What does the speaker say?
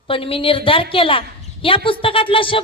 पण मी निर्धार केला, या पुस्तकातला शब्द.